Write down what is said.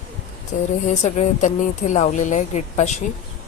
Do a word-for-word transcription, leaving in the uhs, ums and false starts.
तर हे सगळे त्यांनी इथे लावलेलं आहे गेटपाशी.